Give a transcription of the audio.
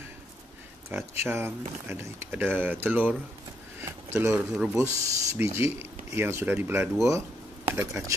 Kacang, ada telur rebus biji yang sudah dibelah dua, ada kacang.